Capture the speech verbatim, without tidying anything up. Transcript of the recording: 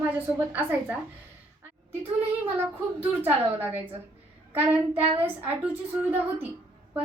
माझ्यासोबत असायचा. तिथूनही मला खूप दूर चालावं लागायचं, कारण त्यावेळेस ऑटोची सुविधा होती. पण.